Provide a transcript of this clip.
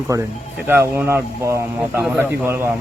করেন? সেটা ওনার মত, আমরা কি বলবো।